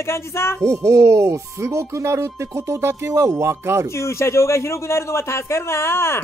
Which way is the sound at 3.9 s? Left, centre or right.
Left.